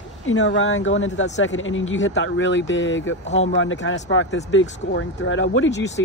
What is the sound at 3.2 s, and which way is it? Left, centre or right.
Speech, left.